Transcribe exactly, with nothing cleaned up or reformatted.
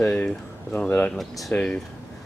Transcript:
As long as they don't look too.